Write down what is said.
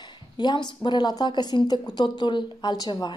Ea îmi relata că simte cu totul altceva.